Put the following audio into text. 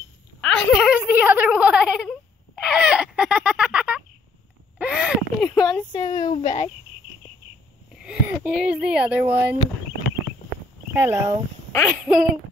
Ah, there's the other one. He wants to go back. Here's the other one. Hello.